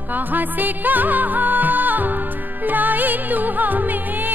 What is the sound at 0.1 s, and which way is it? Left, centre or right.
Music, right.